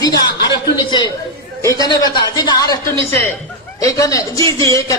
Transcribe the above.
জি না, আর একটু নিচে। এইখানে ব্যথা? জি না, আর একটু নিচে। এইখানে? জি জি, এইখানে।